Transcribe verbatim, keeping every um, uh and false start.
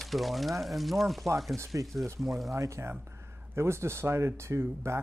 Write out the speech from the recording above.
And, that, and Norm Plott can speak to this more than I can. It was decided to back.